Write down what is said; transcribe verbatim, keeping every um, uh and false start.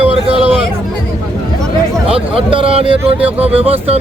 వర్గాల వారు అ- అంటరానిటువంటి ఒక వ్యవస్థను.